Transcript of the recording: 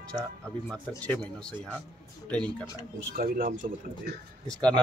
बच्चा अभी मात्र 6 महीनों से यहाँ ट्रेनिंग कर रहा है। उसका भी नाम तो बता दे। इसका नाम।